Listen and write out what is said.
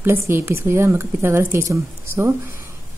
Plus AB square. நமக்கு Pythagoras தேற்றம். So.